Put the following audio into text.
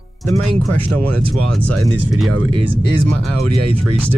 The main question I wanted to answer in this video is, is my Audi A3 still